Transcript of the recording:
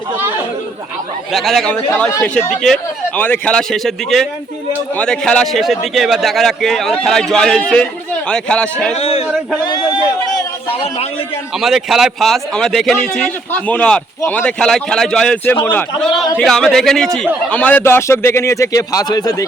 দেখা যাক, আমাদের খেলা শেষের দিকে, আমাদের খেলা শেষের দিকে, আমাদের খেলা শেষের দিকে। এবার দেখা যাক কে আমাদের খেলায় জয় হয়েছে। আমাদের খেলা শেষ, আমাদের খেলায় ফার্স্ট আমরা দেখে নিয়েছি মনোয়ার। আমাদের খেলায় জয় হয়েছে মনোয়ার। ঠিক আছে, আমরা দেখে নিয়েছি, আমাদের দর্শক দেখে নিয়েছে কে ফার্স্ট হয়েছে।